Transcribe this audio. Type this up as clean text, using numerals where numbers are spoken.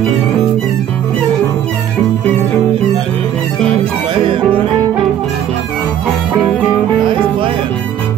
Nice playing, buddy. Nice playing.